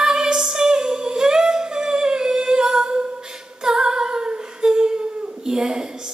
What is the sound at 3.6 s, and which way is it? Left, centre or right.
Humming, centre.